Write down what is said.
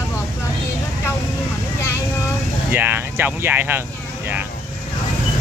Bột kia nó trong nhưng mà nó dai hơn. Dạ, trong dai hơn. Dạ.